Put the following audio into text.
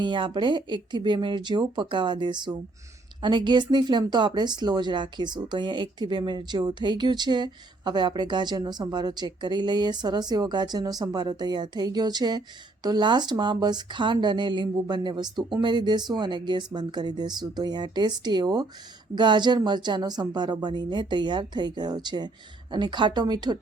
અહીંયા આપણે 1થી 2 મિનિટ જેવું પકાવવા દેશું અને ગેસની ફ્લેમ તો આપણે સ્લો જ રાખીશું. તો અહીંયા 1થી 2 મિનિટ જેવું થઈ ગયું છે. હવે આપણે ગાજરનો સંભારો ચેક કરી લઈએ. સરસ એવો ગાજરનો સંભારો તૈયાર થઈ ગયો છે. તો લાસ્ટમાં બસ ખાંડ અને લીંબુ બંને વસ્તુ ઉમેરી દેશું અને ગેસ બંધ કરી દેશું. તો અહીંયા ટેસ્ટી એવો ગાજર મરચાંનો સંભારો બનીને તૈયાર થઈ ગયો છે અને ખાટો મીઠો.